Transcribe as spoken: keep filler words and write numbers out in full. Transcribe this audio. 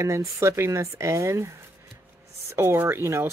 And then slipping this in, or, you know,